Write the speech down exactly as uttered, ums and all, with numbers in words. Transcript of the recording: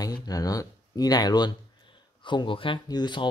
Là nó như này luôn, không có khác như so.